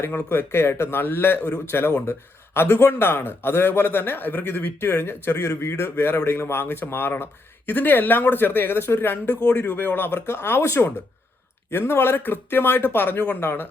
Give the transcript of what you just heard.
കാര്യങ്ങൾക്കും ഒക്കെ ആയിട്ട് നല്ല ഒരു ചെലവുണ്ട്. അതുകൊണ്ടാണ് അതേപോലെ തന്നെ ഇവർക്ക് ഇത് വിറ്റ് കഴിഞ്ഞ് ചെറിയൊരു വീട് വേറെ എവിടെയെങ്കിലും വാങ്ങിച്ച് മാറണം. ഇതിന്റെ എല്ലാം കൂടെ ചേർത്ത് ഏകദേശം ഒരു 2 കോടി രൂപയോളം അവർക്ക് ആവശ്യമുണ്ട് എന്ന് വളരെ കൃത്യമായിട്ട് പറഞ്ഞുകൊണ്ടാണ്.